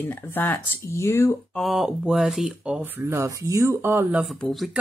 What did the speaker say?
That you are worthy of love. You are lovable,